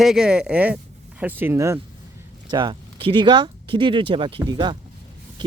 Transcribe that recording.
세 개에 할 수 있는, 자, 길이를 재봐. 길이가.